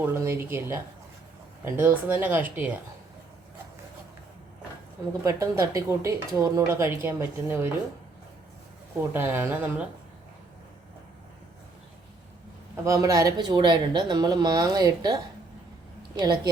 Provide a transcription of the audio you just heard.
കൊള്ളുന്നിരിക്കില്ല. 2 ദിവസം തന്നെ കഷ്ടിയാണ്. നമുക്ക് പെട്ടെന്ന് തട്ടിക്കൂട്ടി ചോറിനൂടെ കഴിക്കാൻ പറ്റുന്ന ഒരു കൂട്ടാനാണ് നമ്മൾ. അപ്പോൾ നമ്മുടെ അരപ്പ് ചൂടായിട്ടുണ്ട്. നമ്മൾ മാങ്ങ ഇട്ട് ഇളക്കി.